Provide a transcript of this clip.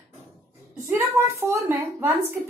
0.4 में 1 स्किप।